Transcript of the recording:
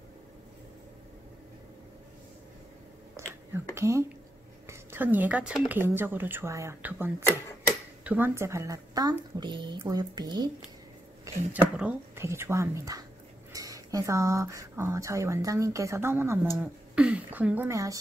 자, 이렇게 전 얘가 참 개인적으로 좋아요. 두 번째 발랐던 우리 우윳빛 개인적으로 되게 좋아합니다. 그래서 저희 원장님께서 너무너무 궁금해하시고.